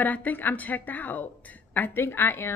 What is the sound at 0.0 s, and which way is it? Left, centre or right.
A woman's voice, left.